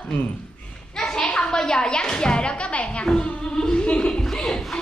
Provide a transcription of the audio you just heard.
Ừ. Nó sẽ không bao giờ dám về đâu các bạn à.